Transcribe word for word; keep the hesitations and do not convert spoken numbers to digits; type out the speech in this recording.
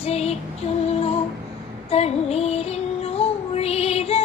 ജയിക്കുന്നു തണ്ണീരിനൂഴിര.